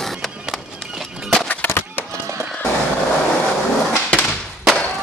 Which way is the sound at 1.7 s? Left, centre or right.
Left.